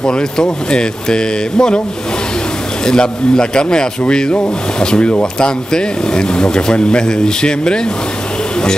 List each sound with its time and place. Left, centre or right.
0.0 s speech: centre
2.8 s speech: centre